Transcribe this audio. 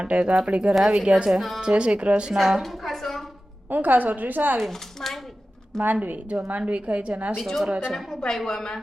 માટે તો આપણી ઘરે આવી ગયા છે. જય શ્રી કૃષ્ણ. હું ખાશો ટ્રિશા આવી? માંડવી. જો માંડવી ખાઈ છે, નાસ્તો કરો છે. શું ભાવ્યું આમાં?